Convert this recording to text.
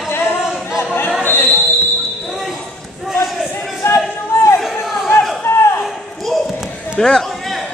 Yeah.